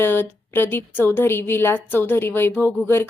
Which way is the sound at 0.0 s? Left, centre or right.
Left.